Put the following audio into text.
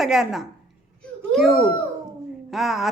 सगळ्यांना. क्यू. हां.